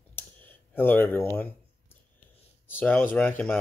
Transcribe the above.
Hello everyone. So I was racking my